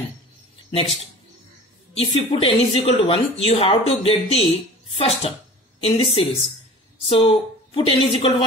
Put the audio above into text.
Next, if you put n is equal to 1, you have to get the first term in this series. So put n is equal to 1.